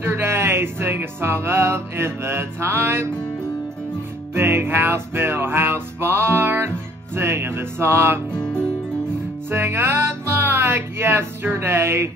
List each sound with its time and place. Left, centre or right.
0.0 s music: right
4.3 s music: right
9.5 s music: right